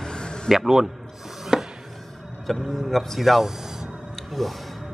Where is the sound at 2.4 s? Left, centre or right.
Centre.